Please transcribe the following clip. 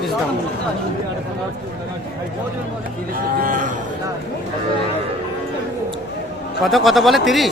দাম। কত কত বলে? 30।